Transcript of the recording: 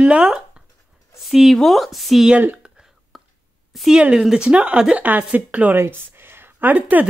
ஃபுல்லாக COCl Cl இருந்துச்சுன்னா அது ஆசிட் குளோரைட்ஸ். அடுத்தது.